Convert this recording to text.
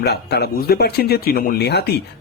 তারা বুঝতে পারছেন যে তৃণমূল নেহাতি।